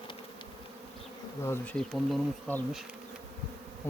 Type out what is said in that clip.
Şurada az bir şey fondonumuz kalmış.